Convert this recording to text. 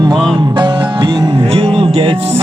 Bin yıl geçsin.